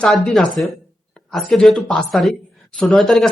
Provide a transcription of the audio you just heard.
4 দিন আছে। আজকে যেহেতু 5 তারিখ, সো 9 তারিখ।